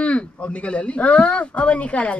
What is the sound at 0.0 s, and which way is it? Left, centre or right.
Speech, left.